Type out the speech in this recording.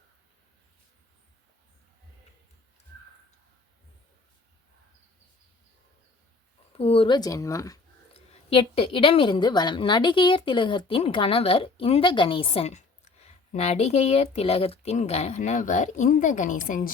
பூர்வ ஜென்மம். 8. இடமிருந்து வலம். நடிகையர் திலகத்தின் கணவர் இந்த கணேசன். நடிகையர் திலகத்தின் கணவர் இந்த கணேசன்.